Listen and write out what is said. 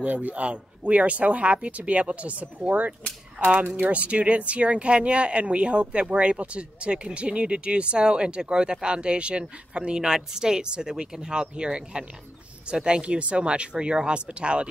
Where we are. We are so happy to be able to support your students here in Kenya, and we hope that we're able to continue to do so and to grow the foundation from the United States so that we can help here in Kenya. So thank you so much for your hospitality.